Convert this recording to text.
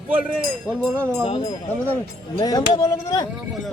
बोल रे. कोण बोल रहा बाबू? नाही बोला रे.